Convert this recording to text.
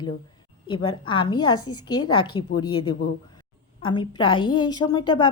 এবার আমি আশিসকে রাখি পরিয়ে দেব। আমি প্রায়ই এই সময়টা।